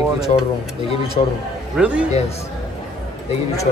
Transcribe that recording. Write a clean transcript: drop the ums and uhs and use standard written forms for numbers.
Give you chorro. They give you chorro. Really? Yes. They give you chorro.